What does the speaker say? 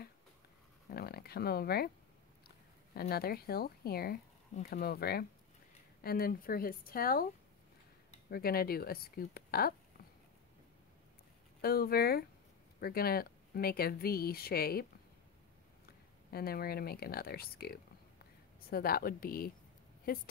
And I'm going to come over another hill here and come over. And then for his tail, we're going to do a scoop up, over, we're going to make a V shape, and then we're going to make another scoop. So that would be his